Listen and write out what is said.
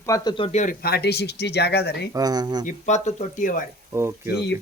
20 ತೊಟ್ಟಿ ಅವ್ರಿ, 40-60 ಜಾಗ ಅದ ರೀ. ಹಾಂ ಹಾಂ ಹಾಂ 20 ತೊಟ್ಟಿ ಅವ ರೀ. ಈ.